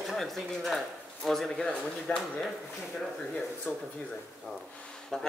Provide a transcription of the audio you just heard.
Time thinking that I was gonna get out. When you're down there, you can't get out through here. It's so confusing. Oh. But